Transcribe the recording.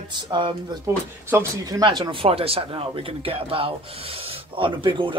There's boards. So obviously you can imagine on Friday, Saturday night we're going to get about, on a big order.